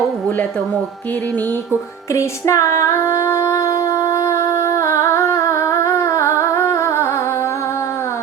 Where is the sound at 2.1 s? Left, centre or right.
Left.